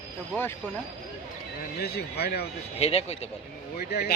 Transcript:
বয়স্ক না? ম্যাচিং হয় না ওদের। হেটা কইতে পারে। ওইটা।